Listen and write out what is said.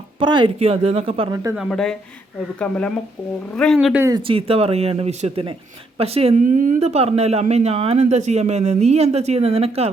അപ്പുറമായിരിക്കും അത് എന്നൊക്കെ പറഞ്ഞിട്ട് നമ്മുടെ കമലമ്മ കുറേ അങ്ങോട്ട് ചീത്ത പറയുകയാണ് വിശ്വത്തിനെ. പക്ഷേ എന്ത് പറഞ്ഞാലും അമ്മേ ഞാനെന്താ ചെയ്യാമേന്ന്, നീ എന്താ ചെയ്യുന്നത്, നിനക്ക്.